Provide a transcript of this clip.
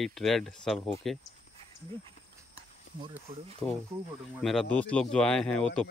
Red सब होके। तो मेरा दोस्त लोग जो आए हैं वो तो।